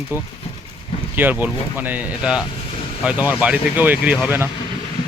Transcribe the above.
কিন্তু কী আর বলবো, মানে এটা হয়তো আমার বাড়ি থেকেও এগ্রি হবে না।